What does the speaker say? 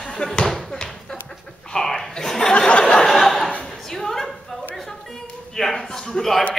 Hi. Do you own a boat or something? Yeah, scuba dive.